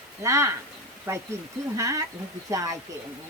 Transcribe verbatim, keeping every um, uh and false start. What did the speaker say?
ล่าไปกินคือฮาดมันผู้ชายเก่ง.